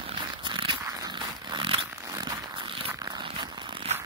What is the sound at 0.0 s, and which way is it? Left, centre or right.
Zipper, right.